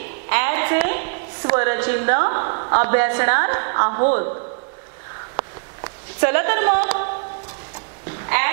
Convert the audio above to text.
ॲचे स्वरचिन्ह अभ्यासणार आहोत. चला तर मग.